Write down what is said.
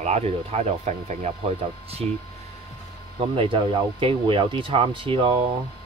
揦住條呔就揈揈入去就黐，咁你就有機會有啲參差咯。